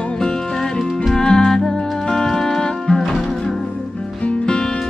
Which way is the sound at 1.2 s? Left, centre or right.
Centre.